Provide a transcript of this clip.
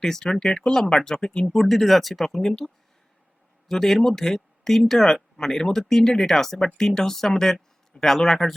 Student create করলাম, but যখন input দিতে যাচ্ছি তখন কিন্তু যদি এর মধ্যে তিনটা, মানে এর মধ্যে তিনটে ডেটা আছে, বাট তিনটা হচ্ছে আমাদের ভ্যালু রাখার।